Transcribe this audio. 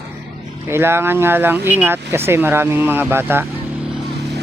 Kailangan nga lang ingat kasi maraming mga bata.